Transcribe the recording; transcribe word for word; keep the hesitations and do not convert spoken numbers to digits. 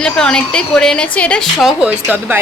প্রায় অনেকটাই করে এনেছে। এটা সহজ, তবে।